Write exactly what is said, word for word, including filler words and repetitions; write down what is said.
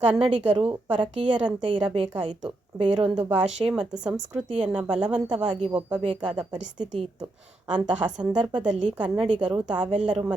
ಕನ್ನಡಿಗರು ಪರಕೀಯರಂತೆ ಇರಬೇಕಾಯಿತು. ಬೇರೊಂದು ಭಾಷೆ ಮತ್ತು ಸಂಸ್ಕೃತಿಯನ್ನು ಬಲವಂತವಾಗಿ ಒಪ್ಪಬೇಕಾದ ಪರಿಸ್ಥಿತಿ ಇತ್ತು. ಅಂತಹ ಸಂದರ್ಭದಲ್ಲಿ ಕನ್ನಡಿಗರು ತಾವೆಲ್ಲರೂ.